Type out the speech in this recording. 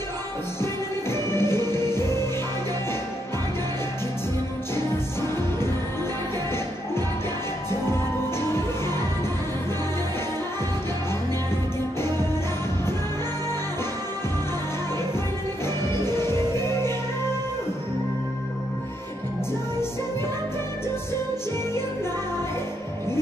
더 이상 아파도 숨지 않아.